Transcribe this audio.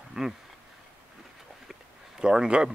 Darn good.